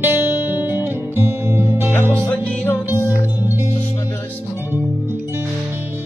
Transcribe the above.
Na poslední noc, co jsme byli spolu.